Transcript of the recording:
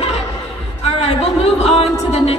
All right, we'll move on to the next.